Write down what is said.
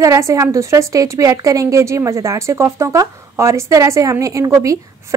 तरह से हम दूसरा स्टेज भी ऐड करेंगे जी मज़ेदार से कोफ्तों का, और इस तरह से हमने इनको भी।